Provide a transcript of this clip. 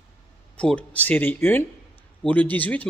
pour série 1 و le 18.